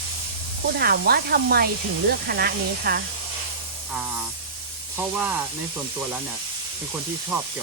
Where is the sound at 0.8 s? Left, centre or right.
Right.